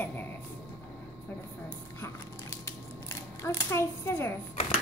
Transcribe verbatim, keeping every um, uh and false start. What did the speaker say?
Scissors for the first pack. I'll try scissors.